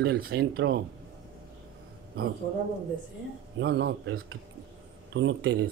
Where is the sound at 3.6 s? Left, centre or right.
Right.